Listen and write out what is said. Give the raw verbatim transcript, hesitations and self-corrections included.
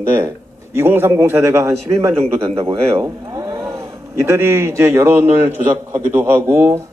이공삼공 세대가 한 십일만 정도 된다고 해요. 이들이 이제 여론을 조작하기도 하고.